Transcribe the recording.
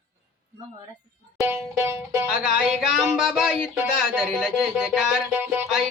अग आई गा अंबाबाई तुझा धरीला जय जयकार. आई.